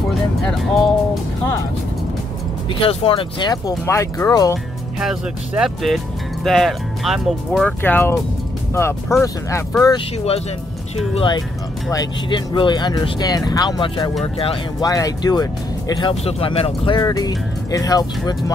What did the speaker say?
For them at all costs. Because for an example, my girl has accepted that I'm a workout person. At first, she wasn't too like she didn't really understand how much I work out and why I do it. It helps with my mental clarity. It helps with